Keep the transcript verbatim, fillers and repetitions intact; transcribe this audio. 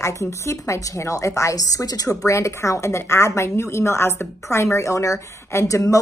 I can keep my channel if I switch it to a brand account and then add my new email as the primary owner and demote.